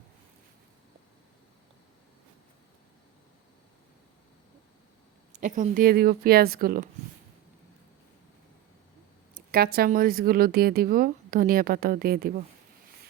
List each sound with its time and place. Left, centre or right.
5.4 s speech: right
9.5 s speech: right